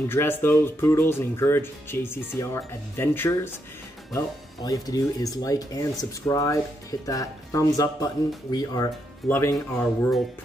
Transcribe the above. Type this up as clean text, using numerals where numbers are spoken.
Dress those poodles and encourage JCCR adventures. Well, all you have to do is like and subscribe, hit that thumbs up button. We are loving our world.